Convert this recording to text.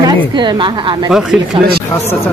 معها أعمال. أخي الكلام خاصة.